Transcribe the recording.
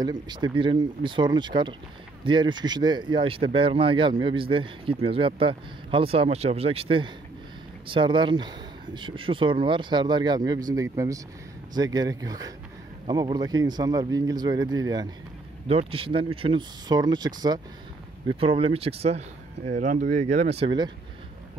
İşte birinin bir sorunu çıkar. Diğer üç kişi de ya işte Berna gelmiyor, biz de gitmiyoruz. Veyahut da halı saha maçı yapacak, işte Serdar'ın şu sorunu var, Serdar gelmiyor, bizim de gitmemize gerek yok. Ama buradaki insanlar, bir İngiliz öyle değil yani. Dört kişiden üçünün sorunu çıksa, bir problemi çıksa, randevuya gelemese bile.